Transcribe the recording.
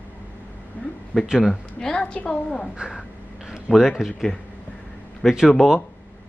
응? 맥주는? 왜 나 찍어? 모자이크 해줄게. 맥주도 먹어?